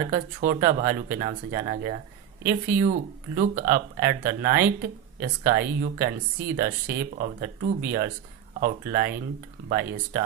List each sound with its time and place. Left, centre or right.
0.1 s speech: right